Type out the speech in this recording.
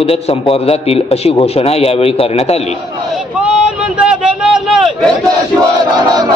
मुदत संपावर जातील अशी घोषणा यावेळी करण्यात आली. कोण म्हणता देणार नाही.